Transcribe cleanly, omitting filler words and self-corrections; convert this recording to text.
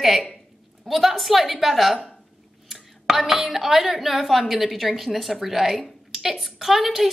Okay, well that's slightly better. I mean, I don't know if I'm gonna be drinking this every day. It's kind of tastes